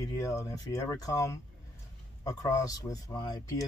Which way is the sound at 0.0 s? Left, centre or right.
Centre.